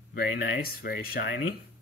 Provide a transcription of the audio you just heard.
Very nice, very shiny.